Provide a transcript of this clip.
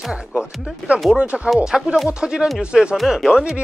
잘 알 것 같은데? 일단 모르는 척하고 자꾸자꾸 터지는 뉴스에서는 연일 이